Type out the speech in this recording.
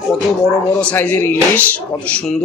কত বড় বড় সাইজের ইলিশ, কত সুন্দর।